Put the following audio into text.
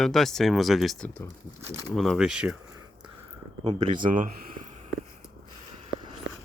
Не вдасться йому залізти, то вона вище обрізана.